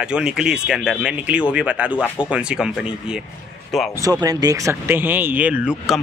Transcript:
जो निकली इसके अंदर, मैं निकली वो भी बता दूँ आपको कौन सी कंपनी की है। तो आओ। सो फ्रेंड देख सकते हैं ये लुक।